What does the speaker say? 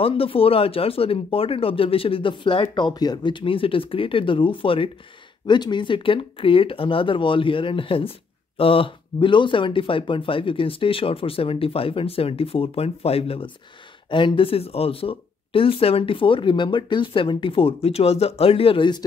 On the 4-hour charts, one important observation is the flat top here, which means it has created the roof for it, which means it can create another wall here, and hence below 75.5 you can stay short for 75 and 74.5 levels. And this is also till 74, remember till 74, which was the earlier resistance.